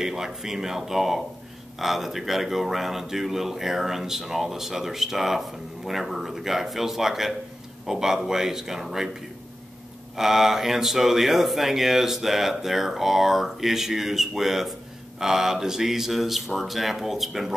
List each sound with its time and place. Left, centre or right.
0.0 s speech: centre
10.1 s speech: centre